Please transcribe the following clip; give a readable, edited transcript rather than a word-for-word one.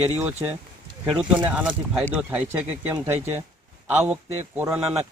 કેરીઓ છે. ખેડૂતોને આનાથી ફાયદો થાય છે કે કેમ થાય છે? આ વખતે કોરોનાના